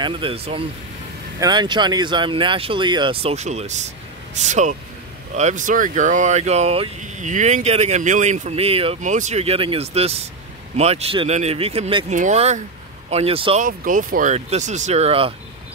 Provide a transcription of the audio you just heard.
Canada. And I'm Chinese. I'm naturally a socialist. So I'm sorry, girl. I go, you ain't getting a million from me. Most you're getting is this much. And then if you can make more on yourself, go for it. This is your